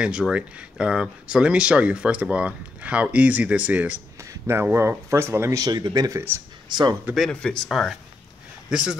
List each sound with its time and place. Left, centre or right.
0.3 s speech: centre
4.2 s a sound: right
4.6 s speech: right
5.6 s speech: right
6.1 s speech: right
6.7 s speech: right
7.2 s speech: centre
7.6 s speech: centre